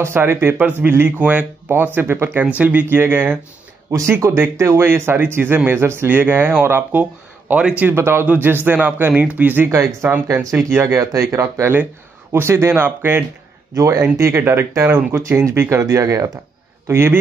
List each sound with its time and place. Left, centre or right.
0.0 s speech: right
2.0 s speech: right
2.4 s speech: right
4.4 s speech: right
7.9 s speech: right
9.7 s speech: right
11.1 s speech: right
13.7 s speech: right
14.1 s speech: right
16.8 s speech: right